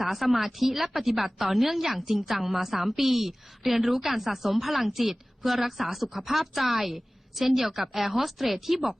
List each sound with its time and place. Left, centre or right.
0.0 s a woman's voice: centre